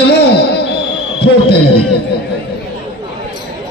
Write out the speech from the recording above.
పూర్తయినది.